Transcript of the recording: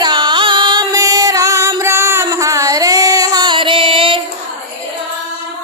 Ram Ram Ram Hare Hare.